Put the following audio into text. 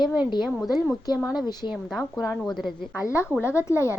வேண்டிய முதல் முக்கியமான விஷயம்தான் குர்ஆன் ஓதுறது. அல்லாஹ் உலகத்துல.